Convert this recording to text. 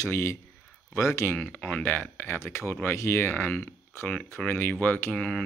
Actually working on that. I have the code right here. I'm currently working on.